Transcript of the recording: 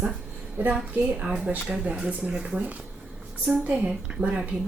रात के 8:42 हुए। सुनते हैं मराठी।